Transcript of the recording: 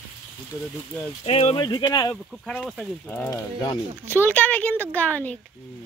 ভিতরে ঢুকে এই ওই ঢুকে না, খুব খারাপ অবস্থা কিন্তু। হ্যাঁ জানি। চুলকাবে কিন্তু গা অনেক।